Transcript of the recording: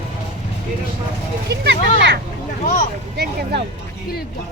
কিনবা না। যাও।